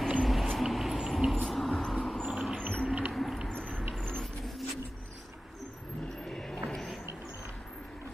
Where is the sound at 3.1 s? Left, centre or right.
Centre.